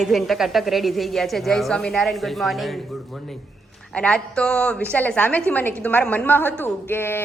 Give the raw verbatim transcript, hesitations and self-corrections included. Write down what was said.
ધોઈને ટકાટક રેડી થઈ ગયા છે. જય Swaminarayan, good morning. Good morning. અને આજ તો વિશાલે સામેથી મને કીધું, મારા મનમાં હતું કે.